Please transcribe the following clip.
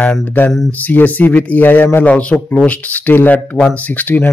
And then CSE with AIML also closed still at 1600.